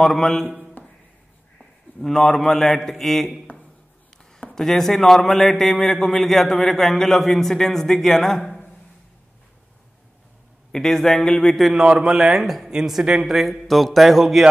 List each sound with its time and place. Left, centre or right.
0.0 s a man's voice: centre
0.8 s a sound: left
1.6 s a man's voice: centre
4.6 s a man's voice: centre
10.7 s a man's voice: centre
11.7 s speech: centre
13.0 s speech: centre
13.3 s a man's voice: centre